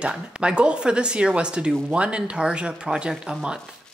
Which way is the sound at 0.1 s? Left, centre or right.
Centre.